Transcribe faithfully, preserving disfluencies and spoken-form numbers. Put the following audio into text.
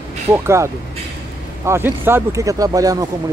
Focado. A gente sabe o que é trabalhar numa comunidade.